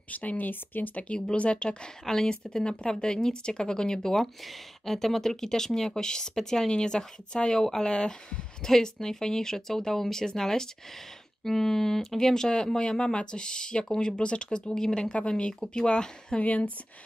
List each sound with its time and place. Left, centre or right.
0.1 s speech: left
1.3 s speech: left
16.3 s speech: left